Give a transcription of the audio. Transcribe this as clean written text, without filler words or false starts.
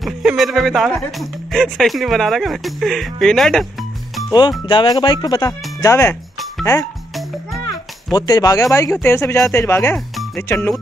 मेरे पे भी था, सही नहीं बना रहा क्या पीनट। ओ जावे का बाइक पे बता, जावे है? बहुत तेज भागा बाइक, तेरे से भी ज्यादा तेज भागा। देख चन्नू।